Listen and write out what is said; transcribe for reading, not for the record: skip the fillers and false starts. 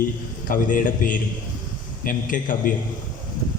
കവിതയുടെ പേരും MK Kabir.